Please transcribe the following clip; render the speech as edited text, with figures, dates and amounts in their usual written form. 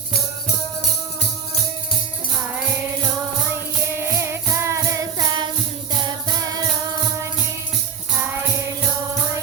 ہائے لوئیے کر سنت پرونے، ہائے۔